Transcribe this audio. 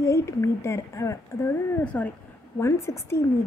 8 metre, அதாவது sorry, 160 metre.